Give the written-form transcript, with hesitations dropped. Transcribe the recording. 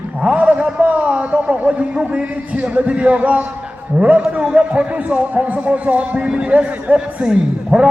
เอาละครับว่าต้องบอกว่ายิงลูกนี้นี่เฉียบเลยทีเดียวครับเรามาดูครับคนที่สองของสโมสร PBS FC.